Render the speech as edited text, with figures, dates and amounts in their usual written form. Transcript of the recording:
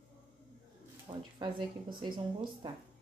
Pode fazer que vocês vão gostar.